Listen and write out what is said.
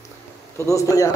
तो दोस्तों यहाँ।